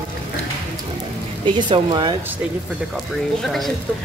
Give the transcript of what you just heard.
Thank you so much. Thank you for the cooperation.